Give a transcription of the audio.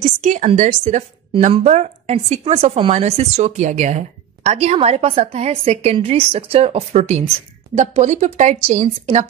जिसके अंदर सिर्फ number and sequence of amino acid show किया गया है। आगे हमारे पास आता है secondary structure of proteins. The polypeptide chains in a